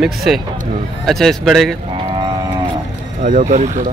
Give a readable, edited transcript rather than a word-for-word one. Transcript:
Mix है। हाँ। अच्छा, इस बड़े के आ जाओ करीब थोड़ा।